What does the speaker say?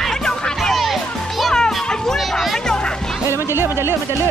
เอ้ยแล้วมันจะเลื่อนมันจะเลื่อนมันจะเลื่อน